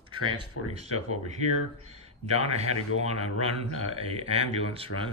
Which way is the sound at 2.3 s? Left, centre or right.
Right.